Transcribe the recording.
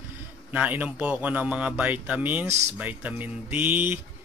Nainom po ako ng mga vitamins, vitamin D,